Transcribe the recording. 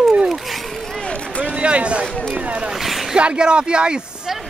Clear the ice. Got to get off the ice.